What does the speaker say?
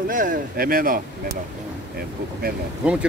Né? É menor, menor. É um pouco menor. Vamos tirar.